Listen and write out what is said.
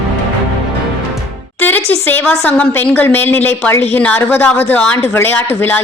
திருச்சி சேவா சங்கம் பெண்கள் மேல்நிலைப் பள்ளியின் 60வது ஆண்டு விளையாட்டு விழா.